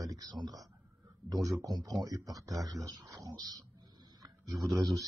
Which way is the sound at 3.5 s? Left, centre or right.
Right.